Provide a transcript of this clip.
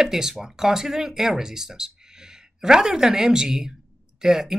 At this one, considering air resistance, rather than mg, the